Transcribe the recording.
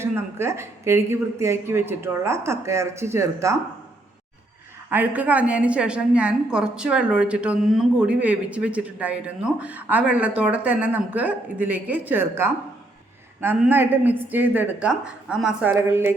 നമുക്ക് കഴുകി വൃത്തിയാക്കി വെച്ചിട്ടുള്ള കക്കയിറച്ചി ചേർക്കാം. അഴുക്ക് കളഞ്ഞതിന് ശേഷം ഞാൻ കുറച്ച് വെള്ളമൊഴിച്ചിട്ട് ഒന്നും കൂടി വേവിച്ച് വെച്ചിട്ടുണ്ടായിരുന്നു. ആ വെള്ളത്തോടെ തന്നെ നമുക്ക് ഇതിലേക്ക് ചേർക്കാം. നന്നായിട്ട് മിക്സ് ചെയ്തെടുക്കാം. ആ മസാലകളിലേക്ക്.